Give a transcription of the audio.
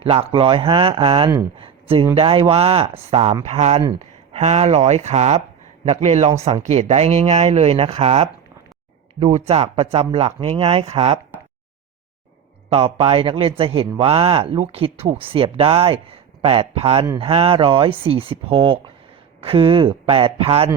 หลักร้อย5อัน จึงได้ว่า 3,500 ครับ นักเรียนลองสังเกตได้ง่าย ๆเลยนะครับ ดูจากประจำหลักง่าย ๆครับ ต่อไปนักเรียนจะเห็นว่าลูกคิดถูกเสียบได้ 8,546 คือ